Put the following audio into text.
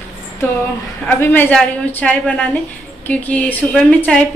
तो अभी मैं जा रही हूँ चाय बनाने, क्योंकि सुबह में चाय।